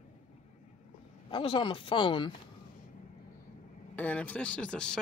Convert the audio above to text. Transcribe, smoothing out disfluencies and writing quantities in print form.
I was on the phone, and if this is the